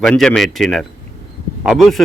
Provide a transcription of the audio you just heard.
வஞ்சமேற்றினர். Abu.